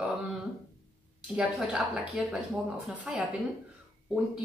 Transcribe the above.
Die habe ich heute ablackiert, weil ich morgen auf einer Feier bin. Und die